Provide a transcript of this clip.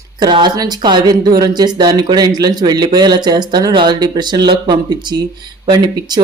రాజు నుంచి కావ్యం దూరం చేసి దాన్ని కూడా ఇంట్లోంచి వెళ్ళిపోయేలా చేస్తాను. రాజు డిప్రెషన్లోకి పంపించి వాడిని పిచ్చి.